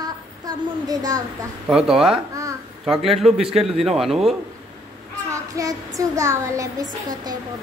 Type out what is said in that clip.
తమ్ముంది తాగుతా. తాగుతావా? చాక్లెట్లు బిస్కెట్లు తినవా నువ్వు? చాక్లెట్స్ కావాలి, బిస్కెట్ ఏమో.